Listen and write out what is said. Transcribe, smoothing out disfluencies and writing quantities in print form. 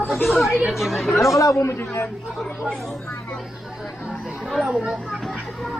Ano kalabo mo dyan yan? Ano kalabo mo?